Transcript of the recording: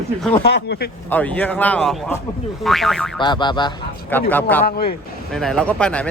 อยู่ข้างล่างเว้ย เอาอีกเหี้ยข้างล่างเหรอ ไปไปไปกลับกลับกลับไหนๆเราก็ไปไหนไม่